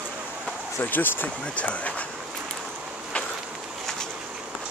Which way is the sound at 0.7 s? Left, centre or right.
Left.